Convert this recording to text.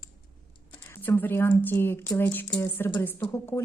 В цьому варіанті кілечки серебристого кольору.